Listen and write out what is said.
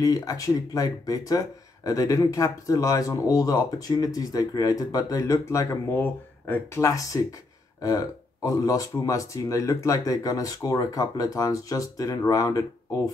Actually played better. They didn't capitalize on all the opportunities they created, but they looked like a more classic Los Pumas team. They looked like they're gonna score a couple of times, just didn't round it off.